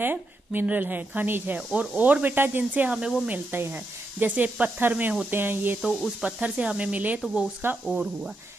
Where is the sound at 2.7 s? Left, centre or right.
Right.